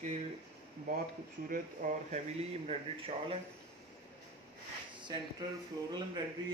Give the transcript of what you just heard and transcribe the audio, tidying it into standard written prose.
के बहुत खूबसूरत और heavily embroidered shawl है। Central floral embroidery.